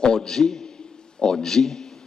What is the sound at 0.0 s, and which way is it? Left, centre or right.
A man's voice, centre.